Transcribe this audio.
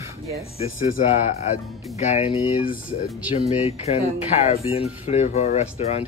Yes. This is a Guyanese, Jamaican, Caribbean flavor restaurant.